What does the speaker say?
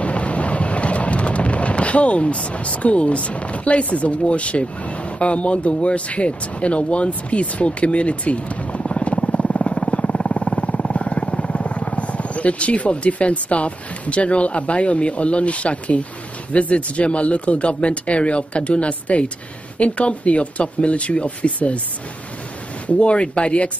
Homes, schools, places of worship are among the worst hit in a once peaceful community. The Chief of Defense Staff, General Abayomi Olonisakin, visits Jema local government area of Kaduna State in company of top military officers. Worried by the